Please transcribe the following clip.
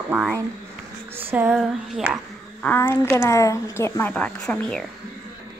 Line. So yeah, I'm gonna get my black from here.